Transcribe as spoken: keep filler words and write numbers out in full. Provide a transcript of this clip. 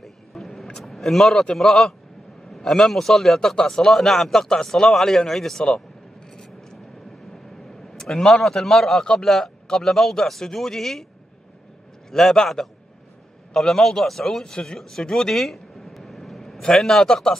إن مرت امرأة أمام مصلي هل تقطع الصلاة؟ نعم تقطع الصلاة وعليها أن يعيد الصلاة. إن مرت المرأة قبل قبل موضع سجوده لا بعده، قبل موضع سجوده فإنها تقطع.